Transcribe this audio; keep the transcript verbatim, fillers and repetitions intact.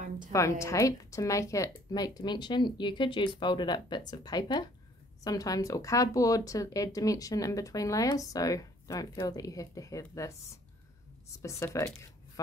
Foam tape. Foam tape to make it make dimension. You could use folded up bits of paper sometimes, or cardboard to add dimension in between layers, so don't feel that you have to have this specific.